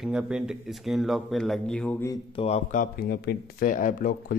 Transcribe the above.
Fingerprint screen lock पे लगी होगी तो आपका फिंगरप्रिंट से ऐप लॉक खुल।